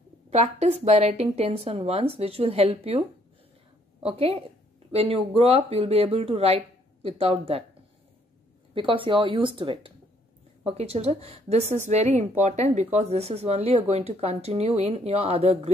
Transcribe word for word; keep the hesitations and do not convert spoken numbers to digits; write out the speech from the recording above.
Practice by writing tens and ones, which will help you. Okay, when you grow up, you will be able to write without that because you are used to it. Okay children, this is very important because this is only you're going to continue in your other grades.